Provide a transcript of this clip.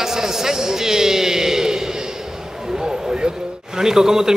Sánchez. Bueno, Nico, ¿cómo terminó?